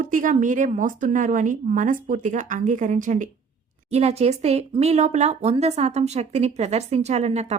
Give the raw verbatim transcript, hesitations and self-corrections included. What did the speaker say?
పూర్తిగా మీరే మోస్తున్నారు అని మనస్ఫూర్తిగా అంగీకరించండి. ఇలా చేస్తే మీ లోపల వంద శాతం శక్తిని ప్రదర్శించాలన్న.